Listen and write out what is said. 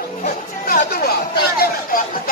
大肚啊，大。